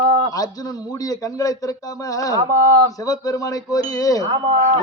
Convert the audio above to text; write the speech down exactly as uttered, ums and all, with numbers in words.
அர்ஜுனன் மூடிய கண்களை திறக்காம ஆமாம். சிவபெருமானை கோரி. ஆமா.